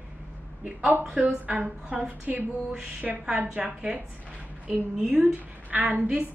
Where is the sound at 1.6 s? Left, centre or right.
Centre.